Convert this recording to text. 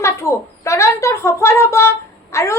মাথো তদন্তত সফল হ'ব আৰু।